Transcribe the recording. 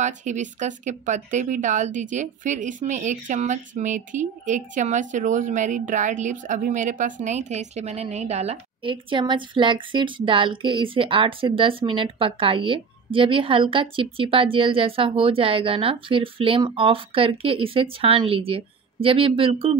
5 hibiscus के पत्ते भी डाल दीजिए। फिर इसमें 1 चम्मच मेथी, 1 चम्मच rosemary dried leaves, अभी मेरे पास नहीं थे इसलिए मैंने नहीं डाला। 1 चम्मच फ्लैक्स सीड्स डाल के इसे 8 से 10 मिनट पकाइए। जब ये हल्का चिपचिपा जेल जैसा हो जाएगा ना, फिर फ्लेम ऑफ करके इसे छान लीजिए। जब ये बिल्कुल